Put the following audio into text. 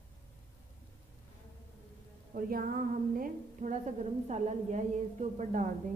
और यहाँ हमने थोड़ा सा गरम मसाला लिया है, ये इसके ऊपर डाल देंगे।